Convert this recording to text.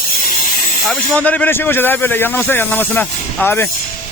Abi şimdi onları böyle şey koyacağız abi, böyle yanlamasına yanlamasına. Abi.